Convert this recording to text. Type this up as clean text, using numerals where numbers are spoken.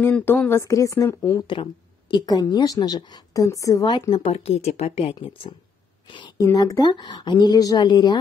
Бадминтон воскресным утром и, конечно же, танцевать на паркете по пятницам. Иногда они лежали рядом.